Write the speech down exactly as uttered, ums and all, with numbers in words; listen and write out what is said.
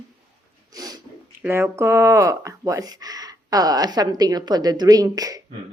แล้วก็ what เอ่อ something for the drink.